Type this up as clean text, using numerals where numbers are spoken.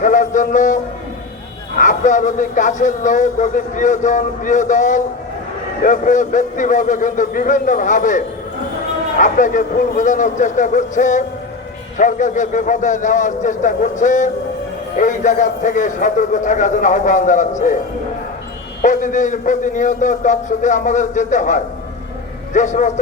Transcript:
ফেলার জন্য আপনার অতি কাছের লোক, অতি প্রিয়জন, প্রিয় দল এবং প্রিয় ব্যক্তিবর্গ কিন্তু বিভিন্নভাবে আপনাকে ভুল বোঝানোর চেষ্টা করছে, সরকারকে বিপদে নেওয়ার চেষ্টা করছে। এই জায়গা থেকে সতর্ক থাকার জন্য আহ্বান জানাচ্ছে। প্রতিদিন প্রতিনিয়ত টকশোতে আমাদের যেতে হয়। যে সমস্ত।